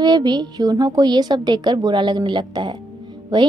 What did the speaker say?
हुए भी यूनो को ये सब देखकर बुरा लगने लगता है। वहीं।